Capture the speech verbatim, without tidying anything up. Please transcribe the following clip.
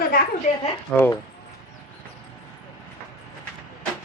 दाखवते आता. हो.